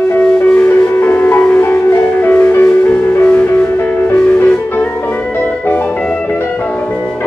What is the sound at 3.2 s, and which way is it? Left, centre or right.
Music, left.